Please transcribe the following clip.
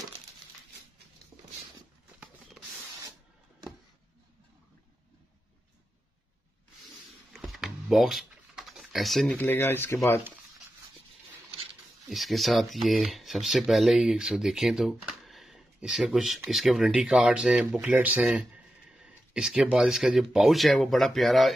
Box ऐसे निकलेगा। इसके बाद इसके साथ ये सबसे पहले ही इसको देखें तो इसके कुछ इसके वारंटी कार्ड्स हैं, बुकलेट्स हैं। इसके बाद इसका जो पाउच है वो बड़ा प्यारा।